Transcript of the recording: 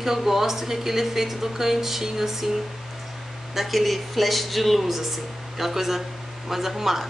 Que eu gosto, que é aquele efeito do cantinho, assim, daquele flash de luz, assim, aquela coisa mais arrumada.